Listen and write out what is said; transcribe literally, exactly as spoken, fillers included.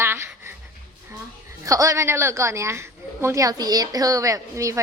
เขาเอิ้นมาแนวเลิกก่อนเนี้ยมองเที่ยวซีเอสเธอแบบมีไฟ.